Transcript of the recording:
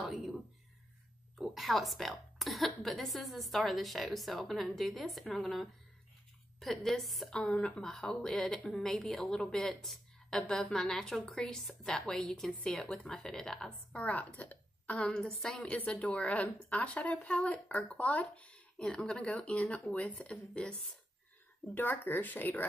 You how it's spelled. But this is the star of the show, so I'm going to do this, and I'm going to put this on my whole lid, maybe a little bit above my natural crease. That way you can see it with my hooded eyes. All right, the same Isadora eyeshadow palette or quad, and I'm going to go in with this darker shade right.